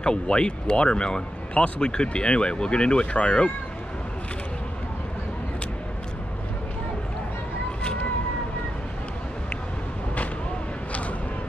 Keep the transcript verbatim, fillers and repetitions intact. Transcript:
A white watermelon. Possibly could be. Anyway, we'll get into it, try her out.